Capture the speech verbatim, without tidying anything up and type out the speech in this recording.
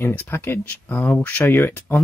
In its package. I will show you it on